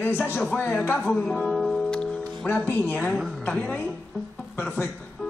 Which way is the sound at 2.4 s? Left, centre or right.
Left.